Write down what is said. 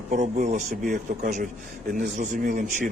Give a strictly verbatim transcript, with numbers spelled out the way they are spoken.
Поробило собі, як то кажуть, незрозумілим чином.